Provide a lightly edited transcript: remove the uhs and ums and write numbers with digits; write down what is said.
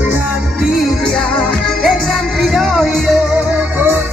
Via e Campidoglio.